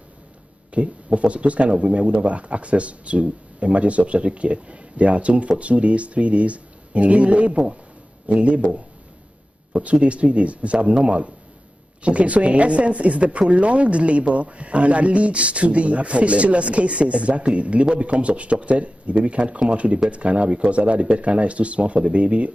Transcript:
Okay, but for those kind of women who don't have access to emergency obstetric care, they are at home for 2 days, 3 days in labor. In labor. For 2 days, 3 days. It's abnormal. She's Okay, so in essence, it's the prolonged labor that leads to the fistulous cases. Exactly. Labor becomes obstructed. The baby can't come out through the birth canal because either the birth canal is too small for the baby.